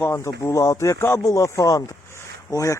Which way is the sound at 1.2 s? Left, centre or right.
Left.